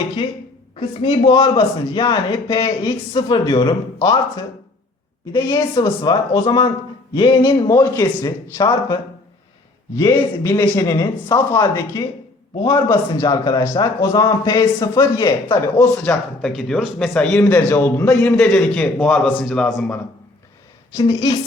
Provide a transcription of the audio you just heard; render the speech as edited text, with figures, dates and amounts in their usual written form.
Kısmi buhar basıncı yani Px0 diyorum, artı bir de Y sıvısı var. O zaman Y'nin mol kesri çarpı Y bileşeninin saf haldeki buhar basıncı arkadaşlar. O zaman P0Y, tabi o sıcaklıktaki diyoruz. Mesela 20 derece olduğunda 20 derecedeki buhar basıncı lazım bana. Şimdi X